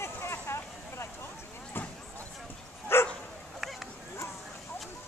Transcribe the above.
But I told you.